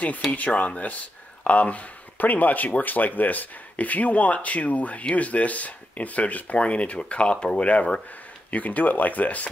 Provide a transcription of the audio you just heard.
Feature on this, pretty much it works like this. If you want to use this instead of just pouring it into a cup or whatever, you can do it like this.